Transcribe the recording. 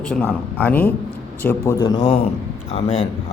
అని చెప్పుదును. ఆమేన్.